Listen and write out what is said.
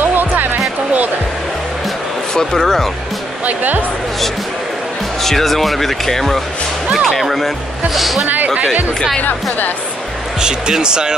The whole time I have to hold it. Flip it around. Like this? She doesn't want to be the cameraman. Because when I didn't sign up for this. She didn't sign up.